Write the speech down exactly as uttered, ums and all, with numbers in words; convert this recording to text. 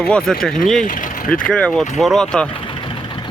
Возити гній, відкрив от ворота.